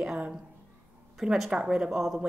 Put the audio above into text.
Pretty much got rid of all the